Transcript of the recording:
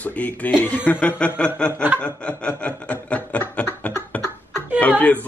So eklig. Ja. Okay, so.